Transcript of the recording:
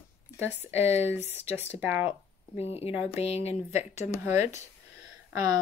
This is just about me, you know, being in victimhood.